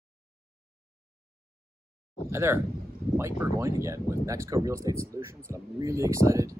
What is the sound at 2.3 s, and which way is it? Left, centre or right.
Speech, centre.